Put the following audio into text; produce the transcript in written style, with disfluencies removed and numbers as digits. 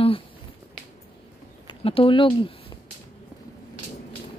Matulog.